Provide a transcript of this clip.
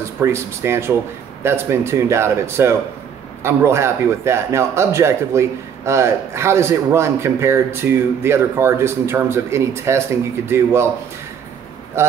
Is pretty substantial. That's been tuned out of it. So I'm real happy with that. Now, objectively, how does it run compared to the other car just in terms of any testing you could do? Well,